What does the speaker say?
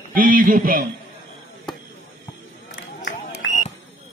We Kuppam.